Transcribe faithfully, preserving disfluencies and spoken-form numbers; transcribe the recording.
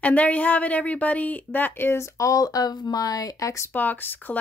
And there you have it, everybody. That is all of my Xbox collection.